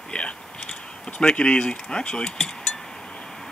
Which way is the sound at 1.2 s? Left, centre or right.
Left.